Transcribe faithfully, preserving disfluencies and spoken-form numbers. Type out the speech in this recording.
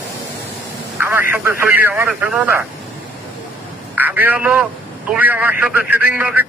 আমার সাথে চলি, আমার চেনো না? আমি হলো তুমি আমার সাথে সিটিংবাজি।